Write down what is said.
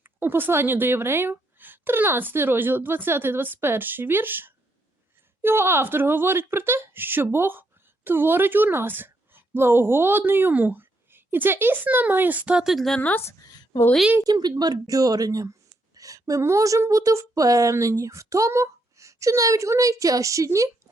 У посланні до євреїв, 13 розділ, 20-21 вірш, його автор говорить про те, що Бог творить у нас благоугодне йому. І ця істина має стати для нас великим підбадьоренням. Ми можемо бути впевнені в тому, що навіть у найтяжчі дні.